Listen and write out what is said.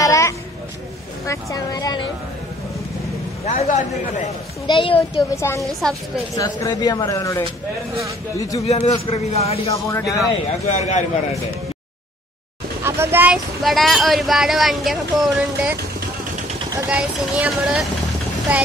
വേറെ മച്ചാന്മാരാണ്. എന്റെ YouTube channel subscribe ചെയ്യാൻ പറയാനോടെ. YouTube channel subscribe ചെയ്താ അടിക്കാ ഫോൺ അടിക്കാ. അപ്പൊ ഗൈസ് ഇവിടെ ഒരുപാട് വണ്ടിയൊക്കെ പോകുന്നുണ്ട്. അപ്പൊ ഗൈസ് ഇനി നമ്മള്.